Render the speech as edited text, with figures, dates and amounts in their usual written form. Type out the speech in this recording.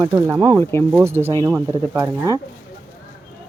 மட்டும் இல்லாமல் உங்களுக்கு எம்போஸ் டிசைனும் வந்துடுது பாருங்கள்.